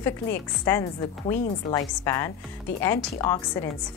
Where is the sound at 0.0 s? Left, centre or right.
Centre.